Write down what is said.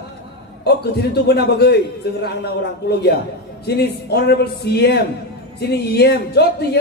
O kwthwini tubuna bagwi chwng rang nango, rang kulokya. Chini honorable CM, chini EM, joto.